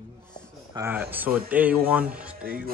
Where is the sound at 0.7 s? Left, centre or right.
Centre.